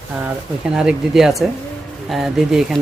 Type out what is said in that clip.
আর ওইখানে আরেক দিদি আছে, দিদি এখানে।